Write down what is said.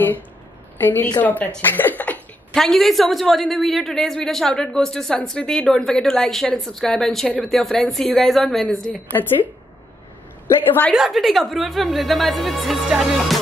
I need Please stop touching it. Thank you guys so much for watching the video. Today's video shout out goes to Sanskriti. Don't forget to like, share and subscribe and share it with your friends. See you guys on Wednesday. That's it. Like, why do I have to take approval from Rhythm as if it's his channel?